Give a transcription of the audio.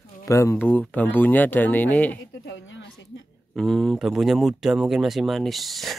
Bambunya dan ini Itu daunnya ngasihnya. Bambunya muda mungkin masih manis.